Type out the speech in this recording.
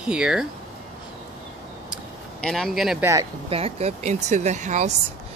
Here, and I'm gonna back up into the house.